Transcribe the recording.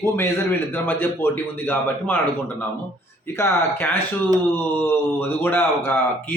Major వీళ్ళిద్దరి మధ్య పోటీ ఉంది కాబట్టి మాట్లాడుకుంటున్నాము. ఇక క్యాష్ అది కూడా ఒక కీ.